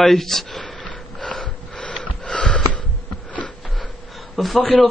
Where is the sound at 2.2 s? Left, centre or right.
Left.